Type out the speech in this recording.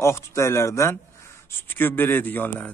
Oq tutaylardan sut ko'p beradiganlar.